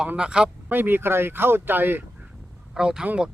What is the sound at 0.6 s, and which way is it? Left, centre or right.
Speech, right.